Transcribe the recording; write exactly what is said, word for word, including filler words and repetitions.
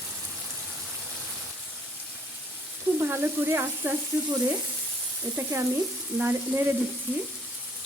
খুব ভালো করে আস্তে আস্তে করে এটাকে আমি নেড়ে দিচ্ছি।